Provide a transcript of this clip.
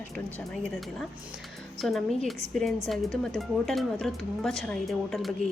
ಅಷ್ಟೊಂದು ಚೆನ್ನಾಗಿರೋದಿಲ್ಲ. ಸೊ ನಮಗೆ ಎಕ್ಸ್ಪೀರಿಯೆನ್ಸ್ ಆಗಿದ್ದು. ಮತ್ತು ಹೋಟೆಲ್ ಮಾತ್ರ ತುಂಬ ಚೆನ್ನಾಗಿದೆ. ಹೋಟೆಲ್ ಬಗ್ಗೆ.